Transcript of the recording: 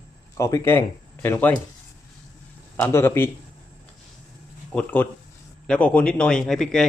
ก็เอาพริกแกงใส่ลงไป ตามด้วยกะปิ กดกด แล้วก็คนนิดหน่อยให้พริกแกง